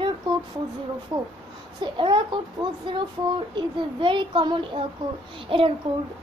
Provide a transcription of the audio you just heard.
Error code 404. So error code 404 is a very common error code.